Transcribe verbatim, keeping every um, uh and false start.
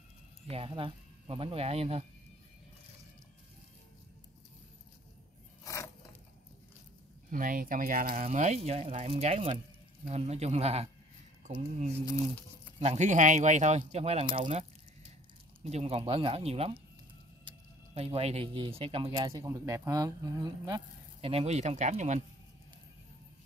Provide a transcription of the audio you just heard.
Gà hả ta? Mà bánh gà nha thôi. Hôm nay camera là mới, là em gái của mình, nên nói chung là cũng lần thứ hai quay thôi chứ không phải lần đầu nữa. Nói chung còn bỡ ngỡ nhiều lắm. Quay quay thì sẽ camera sẽ không được đẹp hơn đó, thì anh em có gì thông cảm cho mình.